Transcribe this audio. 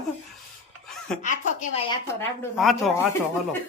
આથો કહેવાય, આથો, રાબડું ન. આથો, આથો, હાલો.